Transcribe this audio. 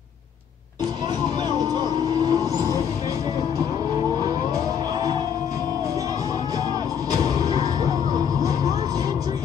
Final barrel turn. Oh my gosh! Reverse entry.